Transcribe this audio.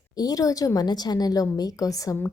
ఈరోజు మన ఛానల్లో మీకోసం